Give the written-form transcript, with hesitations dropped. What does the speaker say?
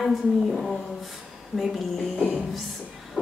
Reminds me of maybe leaves.